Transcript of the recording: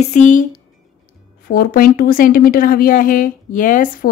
C 4.2 centimetre हवी आहे. Yes.